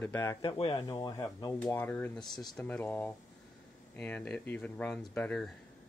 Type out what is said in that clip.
Back. That way I know I have no water in the system at all, and it even runs better.